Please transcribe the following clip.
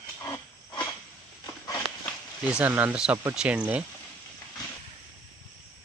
Please అన్న, అందరు support చేయండి.